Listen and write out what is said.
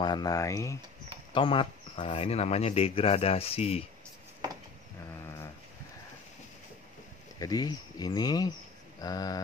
Mewarnai tomat. Nah, ini namanya degradasi. Nah, jadi ini.